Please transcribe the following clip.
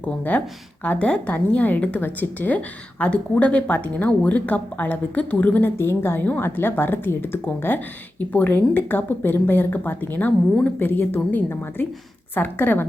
அதை தனியாக எடுத்து வச்சுட்டு அது கூடவே பார்த்திங்கன்னா 1 கப் அளவுக்கு துருவின தேங்காயும் அதில் வறுத்து எடுத்துக்கோங்க. இப்போது 2 கப் பெரும்பயருக்கு பார்த்திங்கன்னா 3 பெரிய துண்டு இந்த மாதிரி சர்க்கரை வந்து.